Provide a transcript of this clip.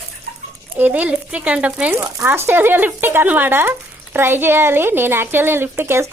ఇది లిప్స్టిక్ అంట friends, Australia lipstick అనమాట. ట్రై చేయాలి. నేను యాక్చువల్లీ లిప్స్టిక్.